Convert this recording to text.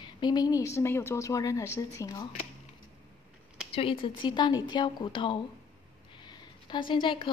明明你是没有做错任何事情哦，就一直鸡蛋里挑骨头。他现在可。